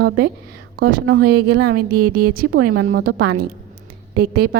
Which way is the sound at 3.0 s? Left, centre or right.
Right.